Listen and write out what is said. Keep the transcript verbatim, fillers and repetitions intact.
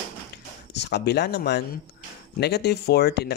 Sa kabila naman, negative four.